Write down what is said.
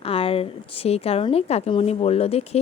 আর সেই কারণে কাকিমণি বললো দেখে।